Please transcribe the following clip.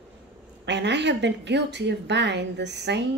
And I have been guilty of buying the same